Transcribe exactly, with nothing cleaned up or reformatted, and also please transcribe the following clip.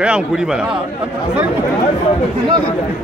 Kai hankuri mana.